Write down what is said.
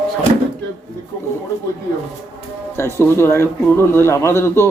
400 বছর আগের পুরনো, নইলে আমাদেরও তো।